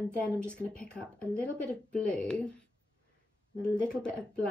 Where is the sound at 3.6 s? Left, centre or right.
Centre.